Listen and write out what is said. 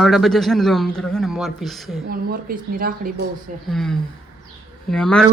આવડા બધા છે ને, જો મિત્રો, છે ને મોર પીસ છે. મોરપીસની રાખડી બહુ છે. ને અમારે.